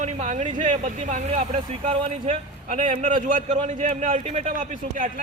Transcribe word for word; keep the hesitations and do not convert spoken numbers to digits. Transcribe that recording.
માંગણી છે એ બધી માંગણીઓ આપણે સ્વીકારવાની છે અને એમને રજૂઆત કરવાની છે. એમને અલ્ટિમેટમ આપીશું કે આટલા.